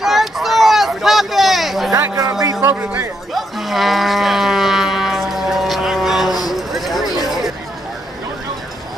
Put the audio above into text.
George Soros puppet! Not gonna be public land.